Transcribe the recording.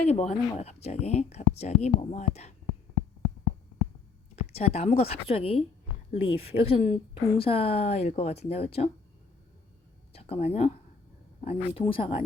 뭐 하는 거야, 갑자기. 갑자기 뭐뭐 하다. 자, 나무가 갑자기 leaf. 여기서는 동사일 것 같은데, 그렇죠? 잠깐만요. 아니, 동사가 아니.